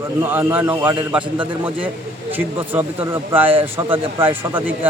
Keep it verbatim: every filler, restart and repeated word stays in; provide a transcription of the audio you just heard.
নয় নং ওয়ার্ডের বাসিন্দাদের মধ্যে শীতবস্ত্র বিতরণ প্রায় শতাধিক প্রায় শতাধিক।